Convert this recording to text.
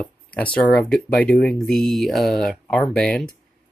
I started off by doing the armband.